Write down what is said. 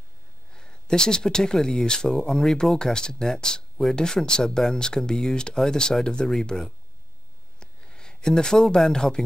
This is particularly useful on rebroadcasted nets where different subbands can be used either side of the rebro. In the full band hopping